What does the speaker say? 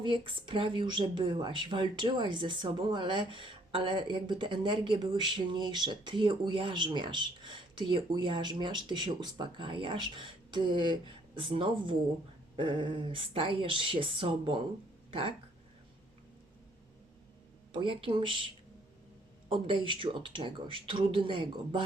Sprawił, że byłaś, walczyłaś ze sobą, ale jakby te energie były silniejsze, ty je ujarzmiasz, ty je ujarzmiasz, ty się uspokajasz, ty znowu stajesz się sobą, tak? Po jakimś odejściu od czegoś trudnego,